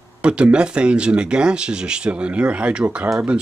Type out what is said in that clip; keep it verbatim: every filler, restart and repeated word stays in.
But the methanes and the gases are still in here, hydrocarbons.